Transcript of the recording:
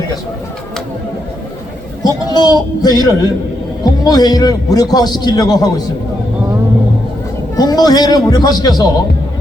드리겠습니다. 국무회의를 무력화시키려고 하고 있습니다. 국무회의를 무력화시켜서